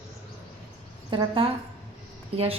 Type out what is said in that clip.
तर आता या.